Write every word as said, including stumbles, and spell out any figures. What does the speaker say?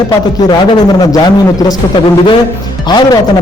ಪಾತಕಿ ರಾಘವೇಂದ್ರನ ಜಾಮೀನು ತಿರಸ್ಕೃತಗೊಂಡಿದೆ. ಆದರೂ ಆತನ.